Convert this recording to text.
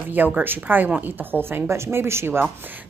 Yogurt. She probably won't eat the whole thing, but maybe she will.